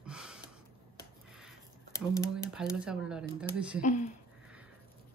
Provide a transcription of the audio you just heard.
멍멍이는 발로 잡으려 그런다, 그지?